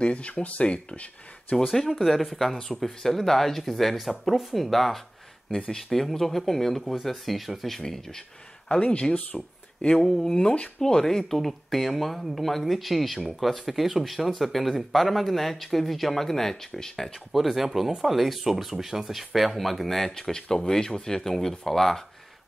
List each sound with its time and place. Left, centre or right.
0.0 s speech: left
0.7 s speech: left
1.7 s speech: centre
7.8 s speech: centre
8.6 s speech: left; by 22.0 s centre